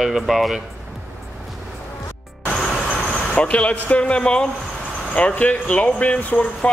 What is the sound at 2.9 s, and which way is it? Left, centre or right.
Speech, centre.